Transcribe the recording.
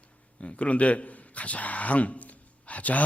그런데 가장